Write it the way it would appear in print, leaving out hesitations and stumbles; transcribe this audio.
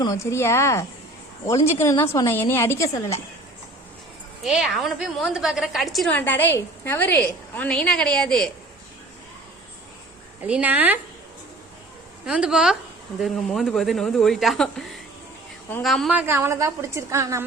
சரியா? ஒளிஞ்சுக்கணும் தான் சொன்னேன், என்னைய அடிக்க சொல்லல. ஏய், அவனை போய் மோந்து பாக்குற, கடிச்சிருவான்டா. டேய் நவரு, அவன் நைனா கிடையாது. அலீனா நோந்து போ. இந்த மோந்து போது நோந்து ஓடிட்டான். உங்க அம்மாக்கு அவனை தான் பிடிச்சிருக்கான். நம்ம.